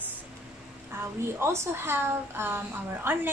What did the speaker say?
We also have our online